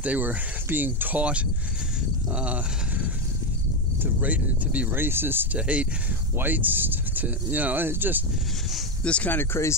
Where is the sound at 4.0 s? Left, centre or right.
Right.